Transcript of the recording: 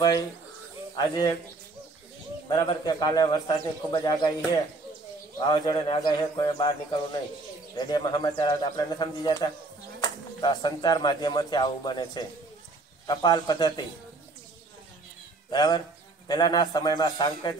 ભાઈ, આજે બરાબર કે કાલે વરસાદની ખૂબ જ આગાહી છે, વાવાઝોડાની આગાહી છે, કોઈ બહાર નીકળવું નહીં. રેડિયોમાં સમાચાર આવે તો આપણે નથી સમજી જતા. તો આ સંચાર માધ્યમોથી આવું બને છે. ટપાલ પદ્ધતિ, બરાબર. પહેલાના સમયમાં સાંકેતિક.